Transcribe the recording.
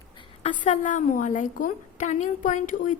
আসসালামু আলাইকুম, turning point with.